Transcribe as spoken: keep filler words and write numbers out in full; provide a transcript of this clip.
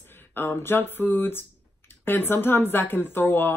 um, junk foods, and sometimes that can throw off.